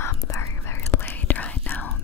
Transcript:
Very, very late right now.